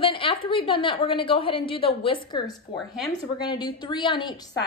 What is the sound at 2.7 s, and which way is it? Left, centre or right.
Speech, centre.